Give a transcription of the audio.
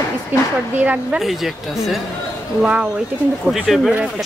Screenshot দিয়ে রাখবেন। এই যে একটা আছে। ওয়াও, এটা কিন্তু খুব সুন্দর একটা।